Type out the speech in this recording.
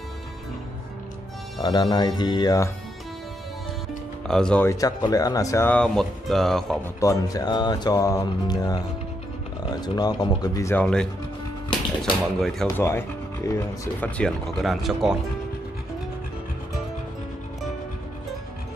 Ở đàn này thì rồi chắc có lẽ là sẽ khoảng một tuần sẽ cho chúng nó có một cái video lên để cho mọi người theo dõi cái sự phát triển của cái đàn chó con.